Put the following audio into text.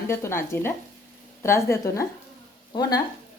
देतो ना आजीला, त्रास देतो ना, हो ना?